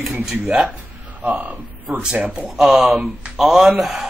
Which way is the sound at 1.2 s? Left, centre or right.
Right.